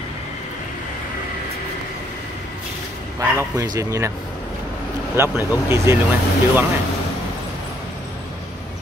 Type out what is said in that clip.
Máy móc nguyên zin như nè, lốc này cũng chưa zin luôn nha, chưa bắn nè.